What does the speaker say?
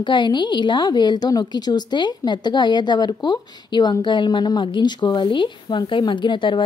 వంకాయని ఇలా వేలుతో నొక్కి చూస్తే మెత్తగా అయ్యేంత వరకు ఈ వంకాయలు మనం మగ్గించుకోవాలి. వంకాయ మగ్గిన తర్వాత.